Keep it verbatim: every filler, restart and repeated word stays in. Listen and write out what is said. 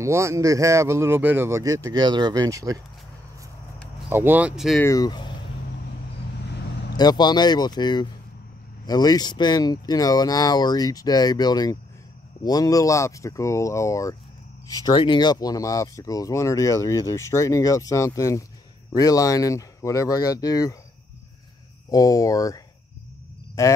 I'm wanting to have a little bit of a get together eventually. I want to, if I'm able to, at least spend, you know, an hour each day building one little obstacle or straightening up one of my obstacles, one or the other, either straightening up something, realigning, whatever I gotta do, or